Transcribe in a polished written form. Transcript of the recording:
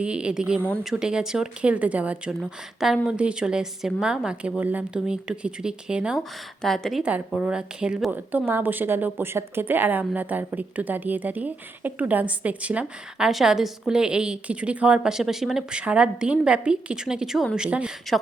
এদিকে মন ছুটে গেছে ওর খেলতে যাওয়ার জন্য। তার মধ্যেই চলে এসছে মা। মাকে বললাম তুমি একটু খিচুড়ি খেয়ে নাও তাড়াতাড়ি, তারপর ওরা খেলবে। তো মা বসে গেল প্রসাদ খেতে, আর আমরা তারপর একটু দাঁড়িয়ে দাঁড়িয়ে একটু ডান্স দেখছিলাম। আর সারাদের স্কুলে এই খিচুড়ি খাওয়ার পাশাপাশি মানে সারা দিন ব্যাপী কিছু না কিছু অনুষ্ঠান।